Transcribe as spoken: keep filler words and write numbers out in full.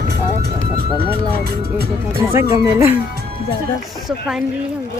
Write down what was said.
खासा गमेला ज़्यादा। So finally हम।